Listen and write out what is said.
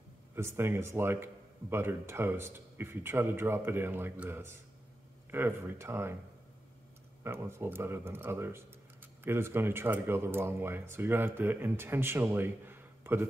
This thing is like buttered toast. If you try to drop it in like this, every time, that one's a little better than others, it is going to try to go the wrong way. So you're going to have to intentionally put it.